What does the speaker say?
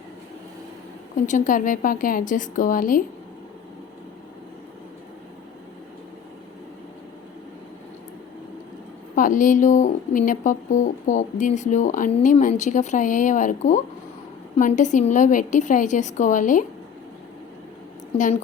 కొంచెం కరివేపాకు యాడ్ చేసుకోవాలి. పల్లీలు, మినపప్పు, పోపు దినుసులు అన్నీ మంచిగా ఫ్రై అయ్యే వరకు మంట సిమ్లో పెట్టి ఫ్రై చేసుకోవాలి. దానికి.